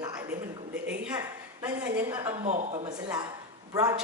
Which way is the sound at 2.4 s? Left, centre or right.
Right.